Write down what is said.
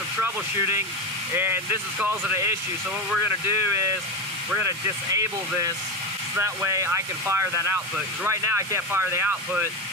Troubleshooting, and this is causing an issue. So what we're gonna do is we're gonna disable this so that way I can fire that output. Because right now I can't fire the output.